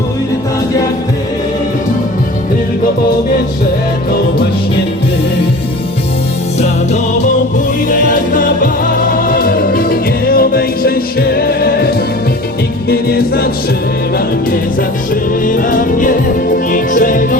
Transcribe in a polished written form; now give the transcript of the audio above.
Pójdę tak jak ty, tylko powiedz, że to właśnie ty. Za tobą pójdę jak na bal, nie obejrzę się. Nikt mnie nie zatrzyma, nie zatrzyma mnie, niczego.